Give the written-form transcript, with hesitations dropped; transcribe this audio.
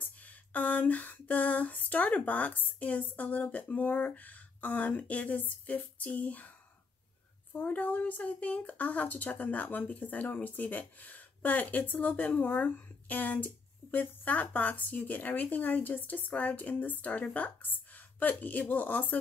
The starter box is a little bit more. It is $54, I think. I'll have to check on that one because I don't receive it. But it's a little bit more, and with that box, you get everything I just described in the starter box, but it will also